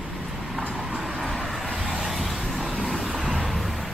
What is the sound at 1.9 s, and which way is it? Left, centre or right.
Vehicle, centre.